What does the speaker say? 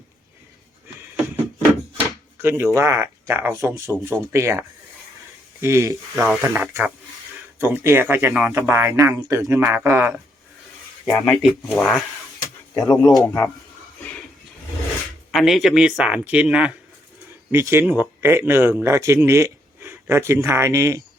ขึ้นอยู่ว่าจะเอาทรงสูงทรงเตี้ย ที่เราถนัดครับ ทรงเตี้ยก็จะนอนสบายนั่งตื่นขึ้นมาก็ อย่าไม่ติดหัว จะโล่งๆครับ อันนี้จะมี3ชิ้นนะ มีชิ้นหัวเก๊ะหนึ่งแล้วชิ้นนี้ แล้วชิ้นท้ายนี้